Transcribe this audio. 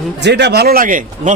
যেটা ভালো লাগে।